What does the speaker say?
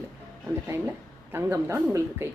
அந்த டைமில் தங்கம் தான் உங்களுக்கு கை.